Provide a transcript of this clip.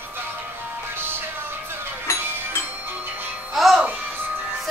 Oh.